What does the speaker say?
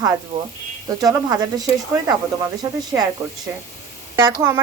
ভাজবো। তো চলো ভাজাটা শেষ করি, তারপর তোমাদের সাথে শেয়ার করছি। দেখো আমার।